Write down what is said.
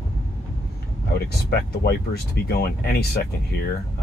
I would expect the wipers to be going any second here.